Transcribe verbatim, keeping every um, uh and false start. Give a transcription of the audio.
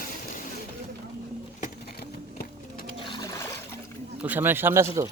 তো সামনে সামনে আছে তো।